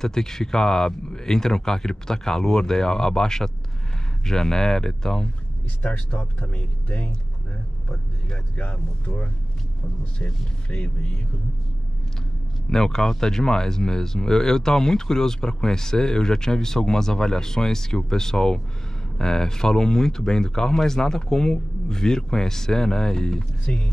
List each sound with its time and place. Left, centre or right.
0.0 s speech: centre
6.0 s speech: left
8.5 s speech: left
12.6 s speech: centre
23.6 s speech: left